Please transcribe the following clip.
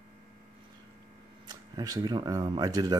Actually, we don't. I did it.